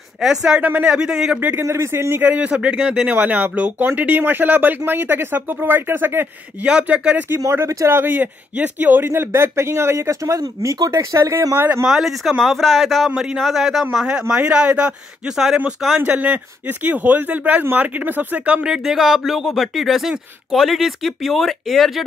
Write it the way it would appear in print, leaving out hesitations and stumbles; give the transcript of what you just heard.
ऐसे आइटम मैंने अभी तक एक अपडेट के अंदर भी सेल नहीं करे जो इस अपडेट के अंदर देने वाले हैं आप लोग। क्वांटिटी माशाल्लाह बल्क में आई ताकि सबको प्रोवाइड कर सके। ये आप चेक करें, इसकी मॉडल पिक्चर आ गई है, ये इसकी original bag packing आ गई है। कस्टमर मीको टेक्सटाइल का ये माल है जिसका मावरा आया था, मरीनाज आया था, माहिरा आया था, जो सारे मुस्कान चल रहे हैं। इसकी wholesale price market में सबसे कम रेट देगा आप लोगों को। भट्टी ड्रेसिंग क्वालिटी इसकी pure air jet.